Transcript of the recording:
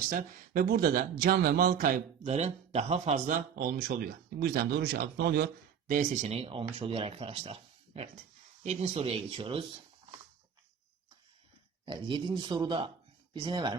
Ve burada da can ve mal kayıpları daha fazla olmuş oluyor. Bu yüzden doğru cevap ne oluyor? D seçeneği olmuş oluyor arkadaşlar. Evet. 7. soruya geçiyoruz. Evet, 7. soruda bize ne vermiş?